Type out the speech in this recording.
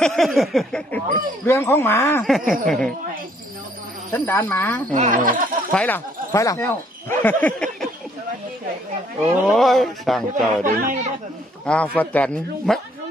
เรื่องของหมา สันดานหมา ไผล่ะ ไผล่ะ แล้ว โอ้ย ช่างเจ้าดิ อ้าว ป้าแตน ไม่